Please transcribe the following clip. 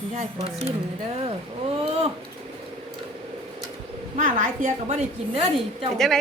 ยายขอซิมหน่อยเด้อโอ้ มาหลายเทียก็บ่ได้กินเด้อนี่เจ้า เป็นจังได